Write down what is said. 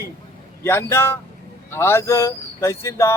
यांना आज तहसीलदार.